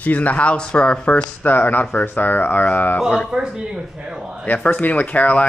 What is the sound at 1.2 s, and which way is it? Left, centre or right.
Speech, left.